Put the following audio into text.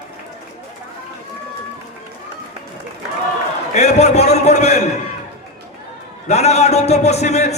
এরপর বরণ করবেন রানাঘাট উত্তর পশ্চিমের।